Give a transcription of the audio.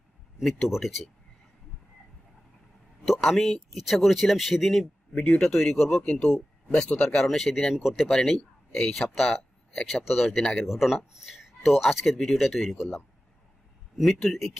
মৃত্যু ঘটেছে। তো আমি ইচ্ছা করেছিলাম সেদিনই ভিডিওটা তৈরি করব, কিন্তু ব্যস্ততার কারণে সেদিন আমি করতে পারিনি। এই সপ্তাহ, এক সপ্তাহ 10 দিন আগের ঘটনা। তো আজকের ভিডিওটা তৈরি করলাম। মৃত্যু।